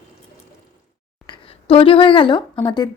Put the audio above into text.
তৈরি হয়ে গেল আমাদের।